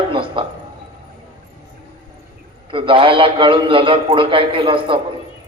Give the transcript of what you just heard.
नसता. तर 10 लाख गाळून झाल्यावर पुढं काय केलं असतं आपण?